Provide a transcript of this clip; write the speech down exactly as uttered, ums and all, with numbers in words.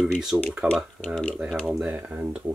sort of colour um, that they have on there, and